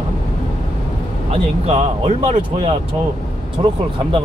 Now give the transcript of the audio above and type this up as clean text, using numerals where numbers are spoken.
아니 그러니까 얼마를 줘야 저런 걸 감당을.